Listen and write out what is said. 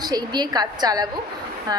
সেই দিয়ে কাজ চালাবো।